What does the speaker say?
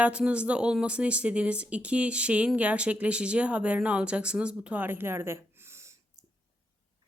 Hayatınızda olmasını istediğiniz iki şeyin gerçekleşeceği haberini alacaksınız bu tarihlerde.